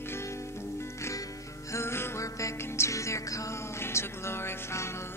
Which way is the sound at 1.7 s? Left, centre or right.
Left.